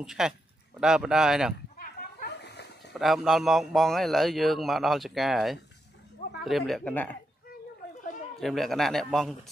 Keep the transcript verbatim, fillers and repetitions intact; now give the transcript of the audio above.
ឆេះបដើបដើហើយហ្នឹងផ្ដើមដល់ម៉ោងបងហើយឥឡូវយើងមកដល់ចការហើយត្រៀមលក្ខណៈត្រៀមលក្ខណៈអ្នកបង។